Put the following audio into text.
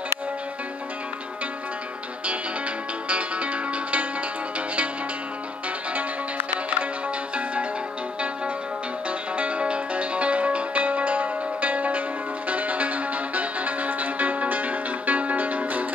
(no speech)